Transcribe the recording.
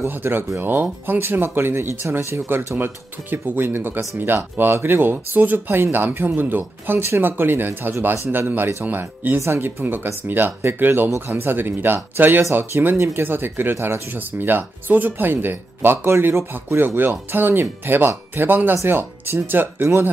하더라고요. 황칠 막걸리는 이찬원 씨 효과를 정말 톡톡히 보고 있는 것 같습니다. 와, 그리고 소주파인 남편분도 황칠 막걸리는 자주 마신다는 말이 정말 인상 깊은 것 같습니다. 댓글 너무 감사드립니다. 자, 이어서 김은님께서 댓글을 달아주셨습니다. 소주파인데 막걸리로 바꾸려고요. 찬원님 대박 대박나세요. 진짜 응원합니다.